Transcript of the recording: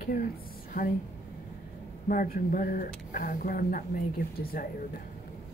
Carrots, honey, margarine, butter, ground nutmeg if desired.